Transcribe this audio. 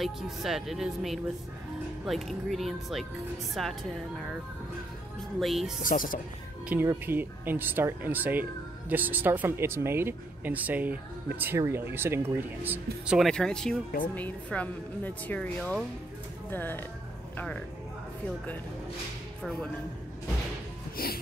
Like you said, it is made with like ingredients like satin or lace. Stop, stop, stop. Can you repeat and start and say, just start from it's made and say material. You said ingredients. So when I turn it to you, It's made from material that are feel good for women.